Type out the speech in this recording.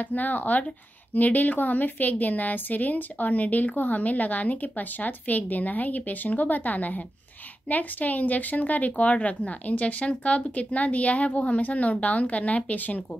रखना और निडल को हमें फेंक देना है। सिरिंज और निडल को हमें लगाने के पश्चात फेंक देना है, ये पेशेंट को बताना है। नेक्स्ट है इंजेक्शन का रिकॉर्ड रखना। इंजेक्शन कब कितना दिया है वो हमेशा नोट डाउन करना है पेशेंट को।